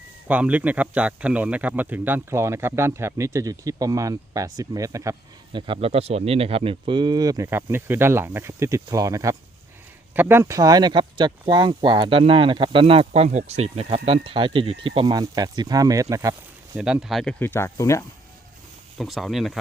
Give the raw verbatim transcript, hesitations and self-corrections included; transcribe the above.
ความลึกนะครับจากถนนนะครับมาถึงด้านคลองนะครับ ด้านแถบนี้จะอยู่ที่ประมาณ แปดสิบ เมตรนะครับนะครับ แล้วก็ส่วนนี้นะครับเนี่ยฟืบนะครับนี่คือด้านหลังนะครับที่ติดคลองนะครับ ครับด้านท้ายนะครับจะกว้างกว่าด้านหน้านะครับ ด้านหน้ากว้าง หกสิบนะครับด้านท้ายจะอยู่ที่ประมาณ แปดสิบห้า เมตรนะครับเนี่ยด้านท้ายก็คือจากตรงเนี้ย ตรงเสาเนี่ยนะครับ